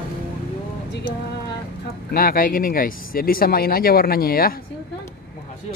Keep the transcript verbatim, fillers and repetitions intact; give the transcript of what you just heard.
Nah, kayak gini guys. Jadi samain aja warnanya ya.